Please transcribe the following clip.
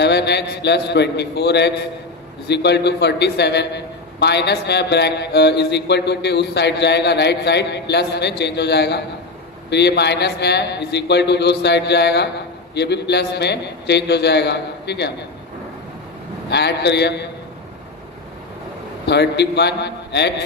7x plus 24x is equal to 47, minus में is equal to के उस side जाएगा, right side plus में चेंज हो जाएगा। फिर ये माइनस में है, is equal to के उस साइड जाएगा, ये भी प्लस में चेंज हो जाएगा, ठीक है। ऐड करिए 31x।